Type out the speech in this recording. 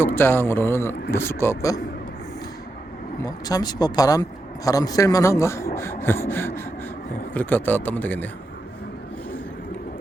해수욕장으로는 못 쓸 것 같고요. 뭐 잠시 뭐 바람 쐴 만한가? 그렇게 왔다 갔다 하면 되겠네요.